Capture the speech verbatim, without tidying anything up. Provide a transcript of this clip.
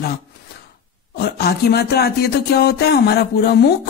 और आ की मात्रा आती है तो क्या होता है, हमारा पूरा मुख।